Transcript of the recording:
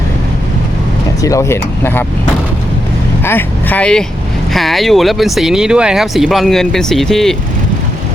เนี่ยที่เราเห็นนะครับ อ่ะใครหาอยู่แล้วเป็นสีนี้ด้วยนะครับ สีบรอนซ์เงินเป็นสีที่